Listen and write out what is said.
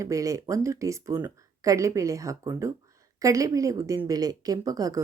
ಬೇಳೆ 1 tea spoon ಕಡಲೆಬೇಳೆ ಹಾಕ್ಕೊಂಡು ಕಡಲೆಬೇಳೆ ಉದ್ದಿನಬೇಳೆ ಕೆಂಪಗಾಗೋ.